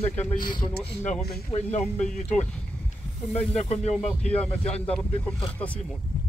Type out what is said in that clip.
إنك ميت وإنهم ميتون ثم إنكم يوم القيامة عند ربكم تختصمون.